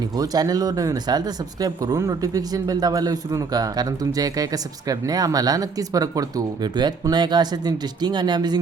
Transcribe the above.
आणि हो, चॅनलवर नवीन असाल तर सबस्क्राईब करून नोटिफिकेशन बेल दाबायला विसरू नका, कारण तुमच्या एका एका सबस्क्राईबने आम्हाला नक्कीच फरक पडतो. भेटूयात पुन्हा एका अशाच इंटरेस्टिंग आणि अमेझिंग.